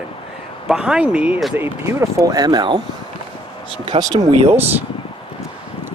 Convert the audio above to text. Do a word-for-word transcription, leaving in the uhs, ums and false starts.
Behind me is a beautiful M L, some custom wheels.